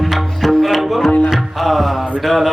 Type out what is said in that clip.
हा, विठाला.